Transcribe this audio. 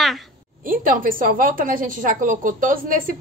Então, pessoal, voltando, a gente já colocou todos nesse